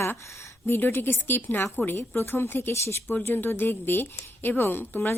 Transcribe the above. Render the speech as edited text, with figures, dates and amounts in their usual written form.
ভিডিওটিকে স্কিপ না করে প্রথম থেকে শেষ পর্যন্ত দেখবে এবং তোমরা।